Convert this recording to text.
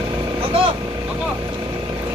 Koko! Koko!